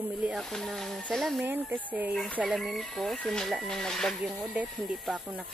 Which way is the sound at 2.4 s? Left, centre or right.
Centre.